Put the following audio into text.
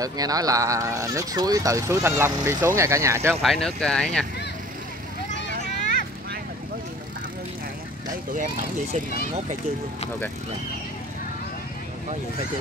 Được nghe nói là nước suối từ suối Thanh Long đi xuống nha cả nhà, chứ không phải nước ấy nha. Mai mình có gì mình tạm ngưng ngày để tụi em tổng vệ sinh đặng mốt khai trương luôn. Ok. Có gì khai trương.